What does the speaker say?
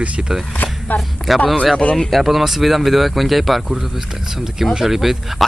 Tady. Já potom asi vydám video, jak oni dělají parkour, to tak se vám taky může líbit. A